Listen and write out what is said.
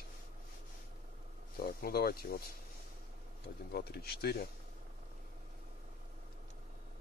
Так, ну давайте вот 1, 2, 3, 4.